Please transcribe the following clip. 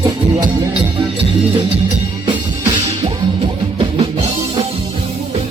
Liwat.